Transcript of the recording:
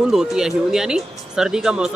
होती है, ह्यूंद यानी सर्दी का मौसम।